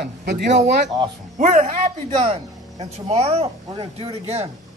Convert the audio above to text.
But you know what? Awesome. We're happy done. And tomorrow, we're going to do it again.